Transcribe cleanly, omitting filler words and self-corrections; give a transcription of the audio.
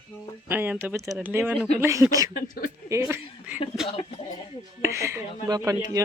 અહીંયા તો બિચારા લેવાનું ભૂલાઈ ગયું. એ બાપાને.